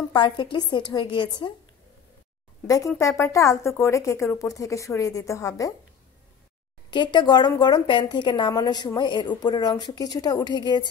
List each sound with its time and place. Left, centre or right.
0.1 s a woman's voice: centre
2.6 s a woman's voice: centre
6.9 s a woman's voice: centre